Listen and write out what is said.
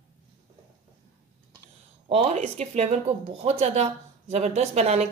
और इसके फ्लेवर को बहुत ज़्यादा ज़बरदस्त बनाने।